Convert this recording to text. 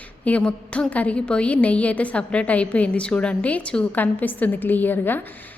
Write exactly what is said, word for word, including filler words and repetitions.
ఇక మొత్తం కరిగిపోయి నెయ్యి అయితే సపరేట్ అయిపోయింది చూడండి, చూ కనిపిస్తుంది క్లియర్గా.